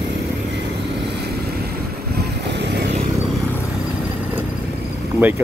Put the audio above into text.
Make